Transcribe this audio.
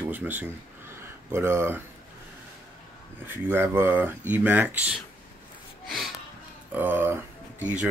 It was missing. But if you have a Emax, these are